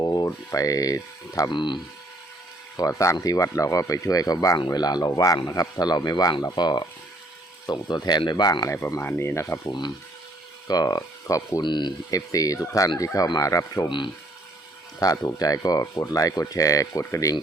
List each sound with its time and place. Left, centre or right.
0.0 s speech: left
1.5 s speech: left
2.7 s speech: left
9.0 s speech: left
10.7 s speech: left
11.6 s speech: left
12.1 s speech: left
13.8 s speech: left
14.9 s speech: left